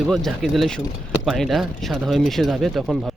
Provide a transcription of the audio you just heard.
ঝাঁকি দিলে পানিটা সাদা হয়ে মিশে যাবে। তখন।